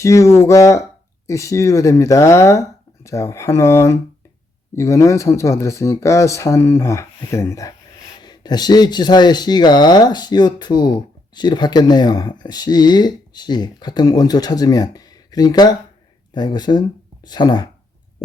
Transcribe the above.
CU가 CU로 됩니다. 자, 환원. 이거는 산소가 들었으니까 산화 이렇게 됩니다. 자, CH4의 C가 CO2 C로 바뀌었네요. C, C 같은 원소 찾으면 그러니까 자, 이것은 산화.